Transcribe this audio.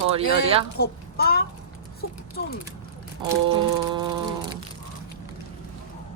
더 리얼이야? 겉바 속쫀. 오.